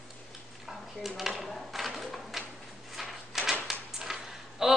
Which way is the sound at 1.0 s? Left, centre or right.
Centre.